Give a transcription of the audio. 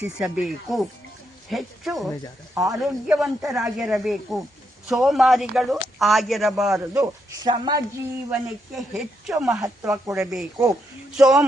ಬೇಕು, ಹೆಚ್ಚು ಆರೋಗ್ಯವಂತರಾಗಿರಬೇಕು, ಸೋಮಾರಿಗಳು ಆಗಿರಬಾರದು. ಶ್ರಮ ಜೀವನಕ್ಕೆ ಹೆಚ್ಚು ಮಹತ್ವ ಕೊಡಬೇಕು.